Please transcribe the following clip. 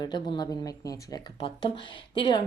Bulunabilmek niyetiyle kapattım. Diliyorum.